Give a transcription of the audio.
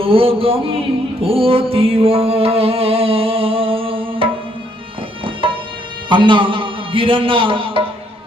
లోకం పోతివా. అన్న గిరన్న.